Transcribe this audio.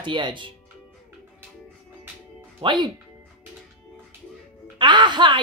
The edge. Why you... Aha!